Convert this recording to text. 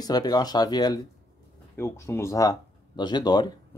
Você vai pegar uma chave L, eu costumo usar da Gedore.